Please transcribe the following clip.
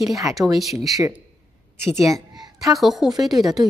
里海周围巡视。期间，他和护飞队的队。